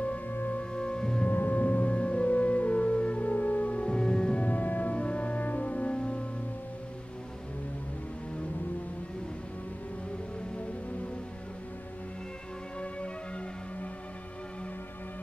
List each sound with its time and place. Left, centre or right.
0.3 s music: left
0.6 s music: centre
1.2 s music: left; by 4.5 s centre
4.5 s music: left